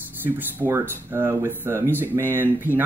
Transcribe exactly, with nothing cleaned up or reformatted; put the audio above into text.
Super Sport uh, with uh, Music Man P nine.